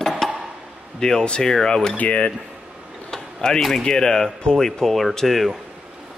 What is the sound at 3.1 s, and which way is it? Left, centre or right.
Speech, centre.